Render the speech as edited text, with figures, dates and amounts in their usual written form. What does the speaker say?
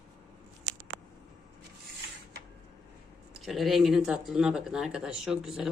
Şöyle renginin tatlılığına bakın arkadaş. Çok güzel.